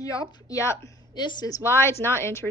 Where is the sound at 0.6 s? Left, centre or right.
Left.